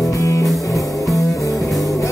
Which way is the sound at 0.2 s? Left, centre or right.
Left.